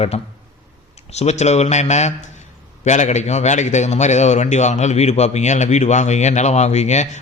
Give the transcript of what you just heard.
சுப செலவுகள்னால் என்ன? வேலை கிடைக்கும், வேலைக்கு தகுந்த மாதிரி ஏதாவது ஒரு வண்டி வாங்கினாலும் வீடு பார்ப்பீங்க, இல்லை வீடு வாங்குவீங்க, நிலம் வாங்குவீங்க.